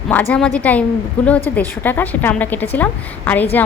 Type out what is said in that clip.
মাঝামাঝি টাইমগুলো হচ্ছে 150 টাকা, সেটা আমরা কেটেছিলাম। আর এই যে।